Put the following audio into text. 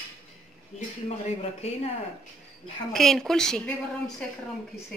اللي في المغرب راه كاينه الحمراء، كاين كلشي. اللي برا مساكن راه ما.